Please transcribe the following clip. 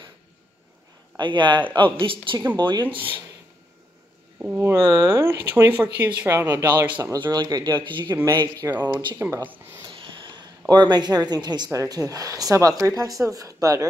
I got, oh, these chicken bouillons were 24 cubes for, I don't know, $1 something. It was a really great deal because you can make your own chicken broth. Or it makes everything taste better too. So I bought 3 packs of butter.